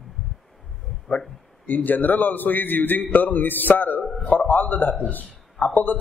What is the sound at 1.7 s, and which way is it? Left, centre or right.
A man's voice, left.